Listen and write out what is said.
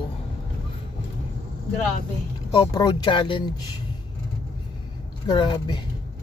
Grabe. Off-road challenge. Grabe.